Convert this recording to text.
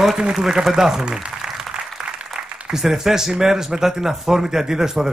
Ερώτημο του 15χρονου. Τις τελευταίες ημέρες μετά την αυθόρμητη αντίδραση του αδερφού.